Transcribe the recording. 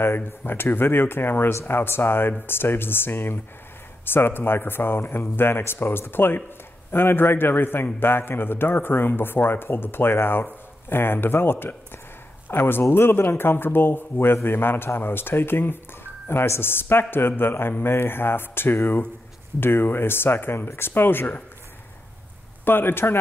My two video cameras outside, stage the scene, set up the microphone, and then expose the plate. And then I dragged everything back into the darkroom before I pulled the plate out and developed it. I was a little bit uncomfortable with the amount of time I was taking, and I suspected that I may have to do a second exposure. But it turned